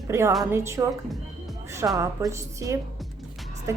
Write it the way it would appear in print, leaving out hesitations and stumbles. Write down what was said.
Пряничок в шапочці з